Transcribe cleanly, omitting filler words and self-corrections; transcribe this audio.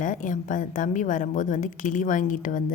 என் தம்பி வரும்போது வந்து கிளி வாங்கிட்டு வந்து.